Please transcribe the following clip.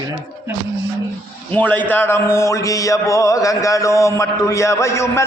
முளைத்தடம் மூழ்கிய போகங்களும் மற்றும் எவையும்.